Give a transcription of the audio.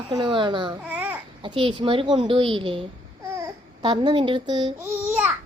വേണോ? ആ ചേച്ചിമാര് കൊണ്ടുപോയില്ലേ? തന്ന നിന്റെ അടുത്ത്?